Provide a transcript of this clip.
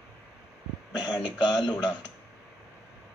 बहन का लोड़ा।